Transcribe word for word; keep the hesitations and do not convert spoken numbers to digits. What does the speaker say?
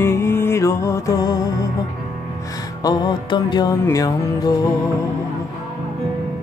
위로도 어떤 변명도.